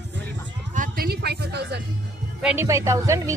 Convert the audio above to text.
25,000. 25,000.